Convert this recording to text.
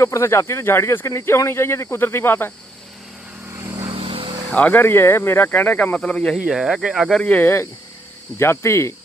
ऊपर से जाती तो झाड़ी इसके नीचे होनी चाहिए थी, कुदरती बात है। अगर ये मेरा कहने का मतलब यही है कि अगर ये जाती।